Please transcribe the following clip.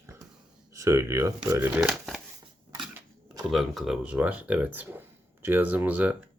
söylüyor. Böyle bir kullanım kılavuzu var. Evet. Cihazımızı